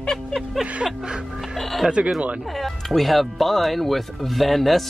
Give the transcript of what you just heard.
That's a good one. We have Bine with Van Ness.